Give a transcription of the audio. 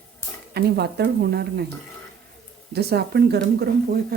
आणि वातड होणार नाही. जसं आपण गरम गरम पोहे.